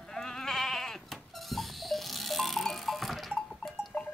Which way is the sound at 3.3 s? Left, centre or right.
Centre.